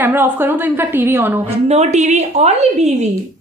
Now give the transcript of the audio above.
Camera off करूं तो इनका टीवी ऑन हो। No TV only बीवी।